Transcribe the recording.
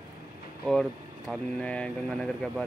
और थाने गंगानगर के बारे।